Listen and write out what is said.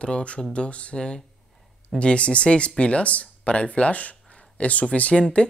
8, 12, 16 pilas para el flash es suficiente.